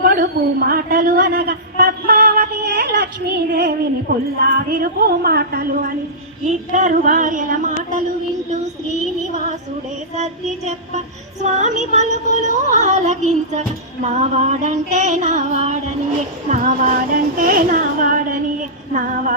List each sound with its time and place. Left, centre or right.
0.0 s a sound: right
4.1 s music: right
11.4 s music: right